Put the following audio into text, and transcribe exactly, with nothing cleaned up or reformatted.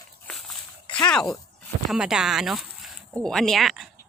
ข้าวธรรมดาเนาะโอ้โหอันเนี้ย